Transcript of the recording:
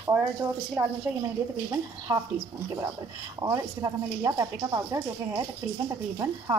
और जो पिसी लाल मिर्च है ये मैंने लिया तकरीबन हाफ टी स्पून के बराबर। और इसके साथ हमने ले लिया पेपरिका पाउडर जो कि है तकरीबन हाफ।